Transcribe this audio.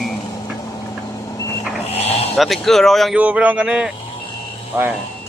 สติ๊กเกอร์เรายังอยู่พี่น้องกันนี่ ไป